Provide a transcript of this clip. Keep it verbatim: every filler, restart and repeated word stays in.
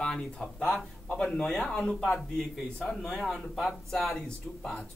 पानी थप्दा अब नयाँ अनुपात दिएकै छ, नयाँ अनुपात चार is two पाँच।